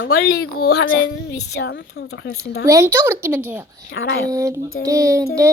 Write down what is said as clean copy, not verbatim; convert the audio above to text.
안 걸리고 하는 미션 해보도록 하겠습니다. 왼쪽으로 뛰면 돼요. 알아요. 뜬, 뜬, 뜬.